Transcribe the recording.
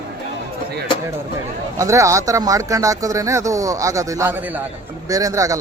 ಒಂದು ಸಸಿಗೆ 2.5 ರೂಪಾಯಿ ಹಿಡಿದು. ಅಂದರೆ ಆ ಥರ ಮಾಡ್ಕೊಂಡು ಹಾಕಿದ್ರೇನೆ ಅದು ಆಗೋದು, ಇಲ್ಲ? ಆಗೋದಿಲ್ಲ, ಆಗಲ್ಲ. ಬೇರೆ ಅಂದರೆ ಆಗಲ್ಲ.